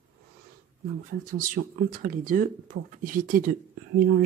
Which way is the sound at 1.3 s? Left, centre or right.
Right.